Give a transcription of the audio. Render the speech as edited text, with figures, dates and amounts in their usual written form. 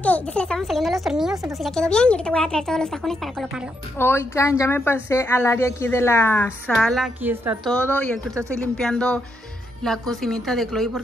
Ya se le estaban saliendo los tornillos, entonces ya quedó bien. Y ahorita voy a traer todos los cajones para colocarlo. Oigan, ya me pasé al área aquí de la sala. Aquí está todo. Y aquí ahorita estoy limpiando la cocinita de Chloe.